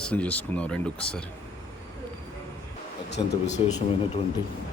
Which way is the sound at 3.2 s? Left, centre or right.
Centre.